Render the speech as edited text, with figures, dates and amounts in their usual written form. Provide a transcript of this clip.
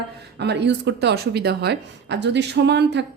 আমার ইউজ করতে অসুবিধা হয়। আর যদি সমান থাকতো।